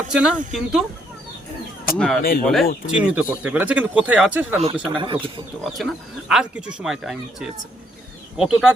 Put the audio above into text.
পারছে না, কিন্তু আপনার কি বলে চিহ্নিত করতে পেরেছে, কিন্তু কোথায় আছে সেটা লোকেশন এখন লোকেট করতে পারছে না। আর কিছু সময় টাইম চেয়েছে। কতটা।